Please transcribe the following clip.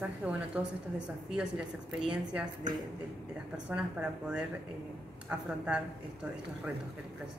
Bueno, todos estos desafíos y las experiencias de las personas para poder afrontar estos retos que les